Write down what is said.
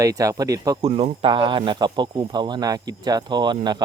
ได้จากพระเดชพระคุณหลวงตานะครับพระครูภาวนากิจจาธรนะครับ